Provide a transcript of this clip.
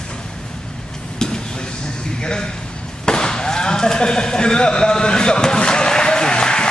Congratulations, hands and feet together. Now, give it up, louder than you go.